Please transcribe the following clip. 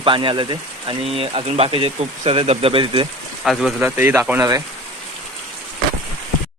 पाणी आलं ते. आणि अजून बाकीचे खूप सारे धबधबे तिथे आजूबाजूला, तेही दाखवणार आहे.